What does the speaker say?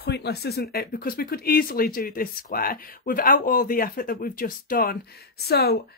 Pointless, isn't it? Because we could easily do this square without all the effort that we've just done. So